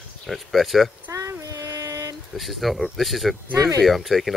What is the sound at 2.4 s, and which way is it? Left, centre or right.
Speech, centre.